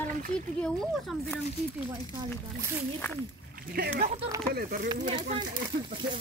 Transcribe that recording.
Dalam situ dia, sampai dalam situ, baik sekali, Bang. Aku turun.